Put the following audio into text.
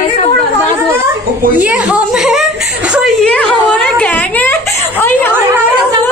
ये हम है और ये हमारा गैंग है और ये।